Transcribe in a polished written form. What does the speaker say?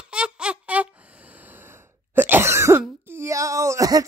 Yo, that's